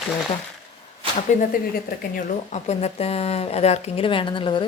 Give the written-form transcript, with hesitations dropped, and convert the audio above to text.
കേട്ടോ. അപ്പോൾ ഇന്നത്തെ വീഡിയോ ഇത്രയൊക്കെ തന്നെയുള്ളൂ. അപ്പോൾ ഇന്നത്തെ അത് ആർക്കെങ്കിലും വേണമെന്നുള്ളവർ.